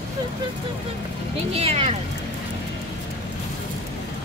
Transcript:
Nghe.